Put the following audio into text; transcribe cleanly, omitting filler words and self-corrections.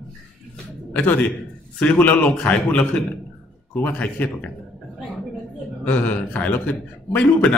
ไอ้โทษทีซื้อหุ้นแล้วลงขายหุ้นแล้วขึ้นคุณว่าใครเครียดกว่ากัน ขายแล้วขึ้น ไม่รู้เป็น